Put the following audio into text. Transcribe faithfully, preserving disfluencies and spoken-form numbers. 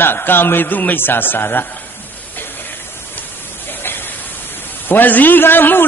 ကာမေသုမိစ္ဆာစာရ ဝစီကမှု။